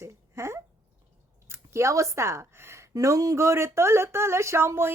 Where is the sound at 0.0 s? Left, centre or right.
Right.